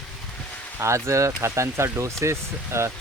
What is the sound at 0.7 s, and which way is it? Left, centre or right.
Speech, right.